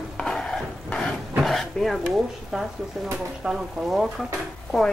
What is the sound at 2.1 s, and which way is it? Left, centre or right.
Speech, centre.